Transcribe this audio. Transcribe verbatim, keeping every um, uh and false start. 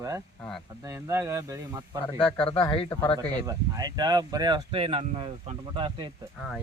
ಹಾಂ. ಹದಿನೈದು ದಿನದಾಗ ಬೆಳಿ ಮತ್ತೆ ಅರ್ಧಕ್ಕರ್ಧ ಹೈಟ್ ಫರಕ್ ಆಗೈತಿ. ಆಯ್ತಾ, ಬರೀ ಅಷ್ಟೇ, ನನ್ನ ಸೊಂಟ ಮಟ್ಟ ಅಷ್ಟೇ ಇತ್ತು. ಹಾಂ.